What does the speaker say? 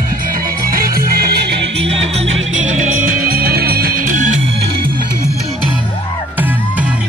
अरे चुरा ले दिलवा हमर के।